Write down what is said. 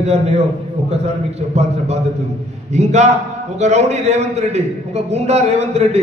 దిగజారినాయో ఒక్కసారి మీకు చెప్పాల్సిన బాధ్యత ఉంది. ఇంకా ఒక రౌడీ రేవంత్ రెడ్డి, ఒక గూండా రేవంత్ రెడ్డి.